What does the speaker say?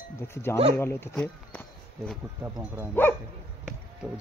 जैसे जाने वाले तो थे, देखो कुत्ता भौंक रहा है मेरे पे। तो।